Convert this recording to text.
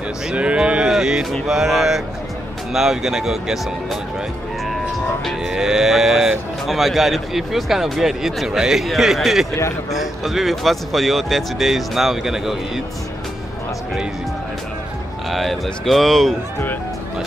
Yes, sir. Eid Mubarak. Now we're gonna go get some lunch, right? Yeah. Yeah. Oh my God, it feels kind of weird eating, right? Yeah, right. Yeah, bro. Because we've been fasting for the whole 30 days. Now we're gonna go eat. That's crazy. I know. All right, let's go. Let's do it.